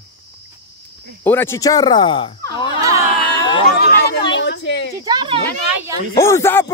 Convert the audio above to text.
Una chicharra. Un sapo.